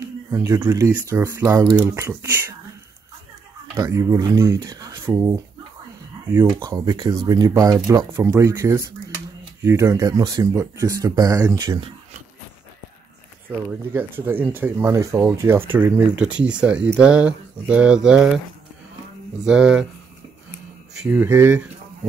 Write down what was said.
And you'd release the flywheel clutch that you will need for your car, because when you buy a block from Breakers, you don't get nothing but just a bare engine. So when you get to the intake manifold, you have to remove the T30 there, there, there, there, few here.